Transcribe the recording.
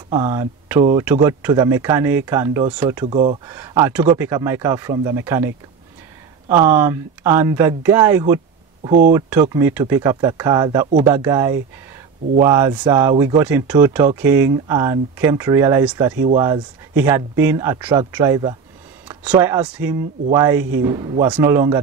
to go to the mechanic and also to go pick up my car from the mechanic. And the guy who took me to pick up the car, the Uber guy, was we got into talking and came to realize that he had been a truck driver. So I asked him why he was no longer